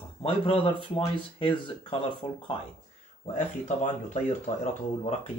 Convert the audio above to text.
My brother flies his colorful kite. وأخي طبعا يطير طائرته الورقية.